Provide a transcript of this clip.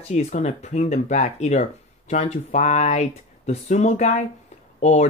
Is gonna bring them back, either trying to fight the sumo guy or